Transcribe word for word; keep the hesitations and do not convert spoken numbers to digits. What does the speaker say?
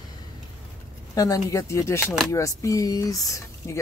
And then you get the additional U S Bs. You get